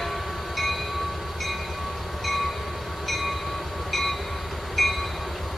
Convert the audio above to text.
(no speech)